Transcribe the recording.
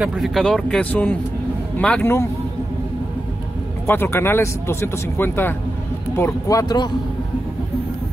Amplificador que es un Magnum, 4 canales, 250 por 4.